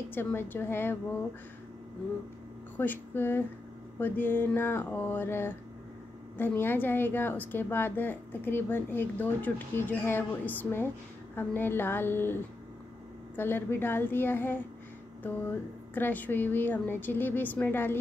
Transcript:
1 चम्मच जो है वो खुश्क पुदीना और धनिया जाएगा। उसके बाद तकरीबन 1-2 चुटकी जो है वो इसमें हमने लाल कलर भी डाल दिया है। तो क्रश हुई हुई हमने चिली भी इसमें डाली।